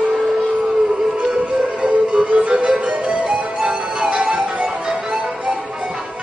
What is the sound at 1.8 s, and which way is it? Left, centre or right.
Music, right.